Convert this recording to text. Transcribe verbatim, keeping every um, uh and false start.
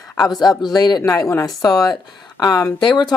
I was up late at night when I saw it. Um, they were talking.